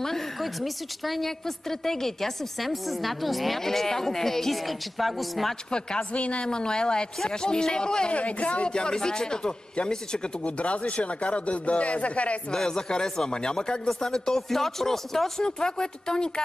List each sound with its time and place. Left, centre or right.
0.0 s a woman's voice: centre
5.7 s speech: left
6.1 s speech: left
6.4 s speech: left
8.1 s speech: left
12.6 s speech: centre
15.4 s speech: centre